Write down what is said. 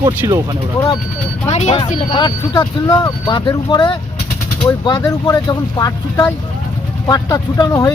করছিল ওখানে ওরা? ওরা বাড়ি আসছিল। পাট ছুটাচ্ছিল বাঁধের উপরে। ওই বাঁধের উপরে যখন পাট ছুটাই, পাটটা ছুটানো হয়ে।